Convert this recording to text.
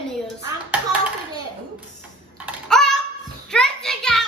I'm confident. Oops. Oh, Tristan got